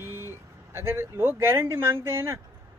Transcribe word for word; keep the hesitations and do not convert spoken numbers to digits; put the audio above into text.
अगर लोग गारंटी मांगते हैं ना।